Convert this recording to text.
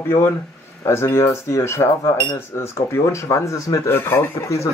Also hier ist die Schärfe eines Skorpionschwanzes mit drauf geprieselt.